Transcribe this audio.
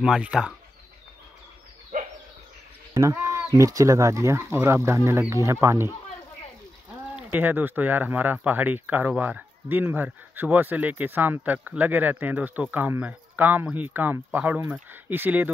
माल्टा है ना, मिर्ची लगा दिया और अब डालने लग गई है पानी। ये है दोस्तों यार हमारा पहाड़ी कारोबार, दिन भर सुबह से लेके शाम तक लगे रहते हैं दोस्तों काम में, काम ही काम पहाड़ों में। इसीलिए।